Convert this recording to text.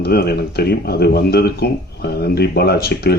அது எனக்கு தெரியும். அது வந்ததுக்கும் நன்றி பாலா சக்திவேல்.